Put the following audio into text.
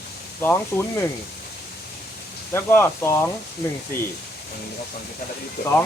201 แล้วก็ 214 ฟังดูครับฟังชัดๆแล้วก็รีบจด 2